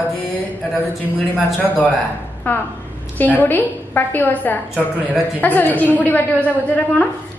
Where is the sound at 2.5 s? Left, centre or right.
Left.